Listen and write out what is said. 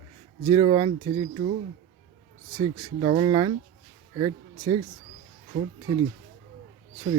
01326998643, sorry.